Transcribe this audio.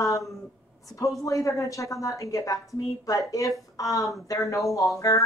Supposedly they're going to check on that and get back to me, but if they're no longer